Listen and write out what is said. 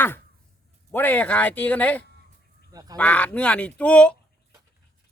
บ่ได้ขายตีกันเด้ ปาดเนื้อนี่จุ